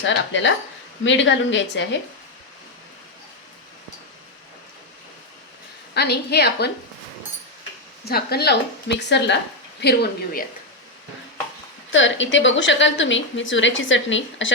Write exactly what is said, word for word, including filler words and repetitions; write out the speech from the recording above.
आपल्याला मीठ घालून घ्यायचे आहे आणि हे आपण झाकण लावून मिक्सरला फिरवून घेऊयात. तर इथे बघू शकाल तुम्ही, मी चुऱ्याची चटणी अशा.